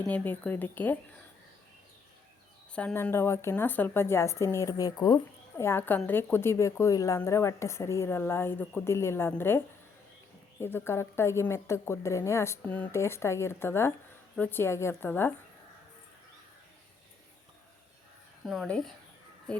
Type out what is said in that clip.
ಬೇಕು ಇದಕ್ಕೆ. ಸಣ್ಣ ರವಾಕಿನ ಸ್ವಲ್ಪ ಜಾಸ್ತಿ ನೀರು ಬೇಕು, ಯಾಕಂದರೆ ಕುದಿಬೇಕು, ಇಲ್ಲಾಂದರೆ ಹೊಟ್ಟೆ ಸರಿ ಇರಲ್ಲ. ಇದು ಕುದಿಲಿಲ್ಲ ಅಂದರೆ. ಇದು ಕರೆಕ್ಟಾಗಿ ಮೆತ್ತಗೆ ಕುದ್ರೇ ಅಷ್ಟು ಟೇಸ್ಟಾಗಿರ್ತದೆ, ರುಚಿಯಾಗಿರ್ತದೆ ನೋಡಿ. ಈ.